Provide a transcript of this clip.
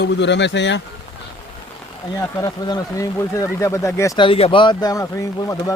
એવું બધું રમે છે અહીંયા. અહીંયા સરસ મજાનું સ્વિમિંગ પુલ છે. તો બીજા બધા ગેસ્ટ આવી ગયા, બધા હમણાં સ્વિમિંગ પુલમાં ધબા.